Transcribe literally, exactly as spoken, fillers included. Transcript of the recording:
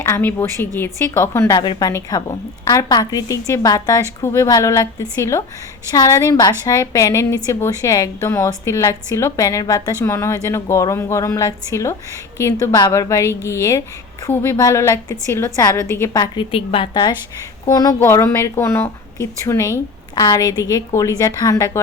আমি বসে গিয়েছি কখন ডাবের পানি খাবো। আর প্রাকৃতিক যে বাতাস খুবই ভালো লাগতেছিল। সারাদিন বাসায় প্যানের নিচে বসে একদম অস্থির লাগছিল, প্যানের বাতাস মনে হয় যেন গরম গরম লাগছিল। কিন্তু বাবার বাড়ি গিয়ে খুবই ভালো লাগতেছিল, চারোদিকে প্রাকৃতিক বাতাস, কোনো গরমের কোনো কিচ্ছু নেই। আর এদিকে কলিজা ঠান্ডা।